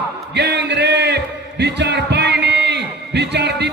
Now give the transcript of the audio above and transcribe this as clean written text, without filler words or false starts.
Gang rape বিচার পায়নি, বিচার।